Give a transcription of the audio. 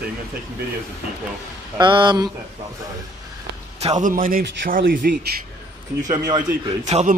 And taking videos of people. Tell them my name's Charlie Veitch. Can you show me your ID, please? Tell them.